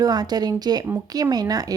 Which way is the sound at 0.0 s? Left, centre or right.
Right.